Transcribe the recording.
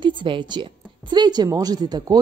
Cveće. Cveće možete takođe